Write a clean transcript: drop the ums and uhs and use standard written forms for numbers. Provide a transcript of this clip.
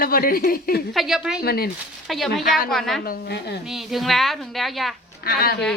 แล้วบ่ได้ ขยับให้ มันนี่ ขยับให้ย่าก่อนนะ ลง เออ นี่ถึงแล้วถึงแล้วย่า อ่ะ ถึงแล้ว